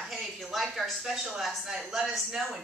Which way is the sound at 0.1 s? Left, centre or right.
Centre.